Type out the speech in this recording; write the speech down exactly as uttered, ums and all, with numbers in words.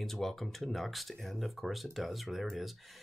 Welcome to Nuxt, and of course it does. Well, there it is.